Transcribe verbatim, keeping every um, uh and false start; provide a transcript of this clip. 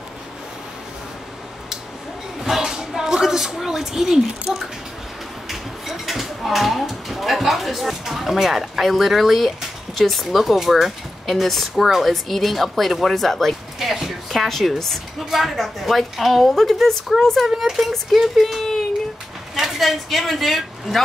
Look at the squirrel, it's eating. Look. Aw, I thought this was. Oh my God, I literally just look over and this squirrel is eating a plate of, what is that, like? Cashews. Cashews. Who brought it out there? Like, oh, look at this squirrel's having a Thanksgiving. Happy Thanksgiving, dude. Don't.